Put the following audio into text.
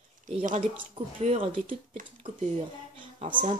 Et il y aura des petites coupures, des toutes petites coupures. Alors c'est un